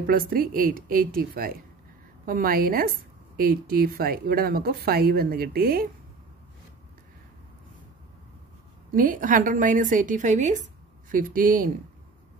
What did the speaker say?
Plus 3 8, 85. അപ്പം minus 85. ഇവിടെ നമുക്ക് 5 എന്ന് കിട്ടി. ഇനി 100 minus 85 is 15.